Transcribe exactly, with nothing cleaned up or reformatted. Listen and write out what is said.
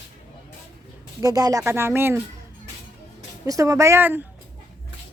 Gagala ka namin. Gusto mo ba yon?